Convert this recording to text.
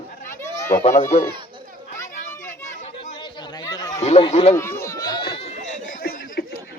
झोपानाच घे. Belong belong.